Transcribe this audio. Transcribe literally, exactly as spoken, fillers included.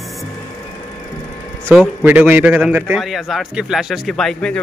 सो, video को यहीं पे ख़त्म करते हैं। हमारी हज़ार्ड्स की फ्लैशर्स की बाइक में जो।